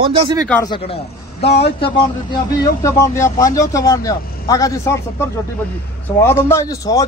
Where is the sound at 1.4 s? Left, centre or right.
Left.